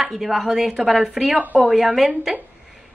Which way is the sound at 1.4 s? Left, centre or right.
Right.